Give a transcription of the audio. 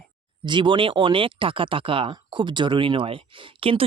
জীবনে অনেক টাকা থাকা খুব জরুরি নয়, কিন্তু।